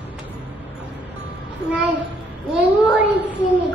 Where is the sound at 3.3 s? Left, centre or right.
Centre.